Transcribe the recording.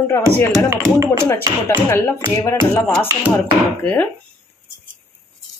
அவசியம் இல்லை. நம்ம பூண்டு மட்டும் நச்சு போட்டாலே நல்லா ஃப்ளேவராக நல்லா வாசமாக இருக்கும் நமக்கு.